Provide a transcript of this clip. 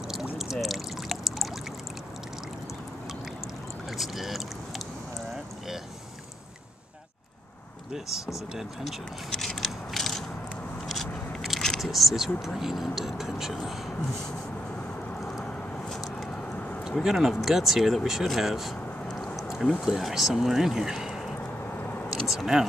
Is it dead? It's dead. Alright. Yeah. This is a dead Pencho. This is your brain on dead Pencho. We got enough guts here that we should have our nuclei somewhere in here. And so now